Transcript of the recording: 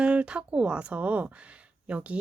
타고 와서 여기.